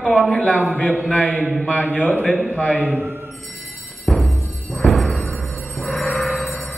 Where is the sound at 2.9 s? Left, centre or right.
Right.